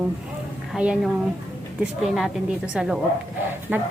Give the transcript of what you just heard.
Ayan yung display natin dito sa loob.